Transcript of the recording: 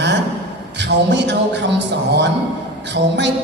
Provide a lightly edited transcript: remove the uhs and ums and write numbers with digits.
เขาไม่เอาคำสอน เขาไม่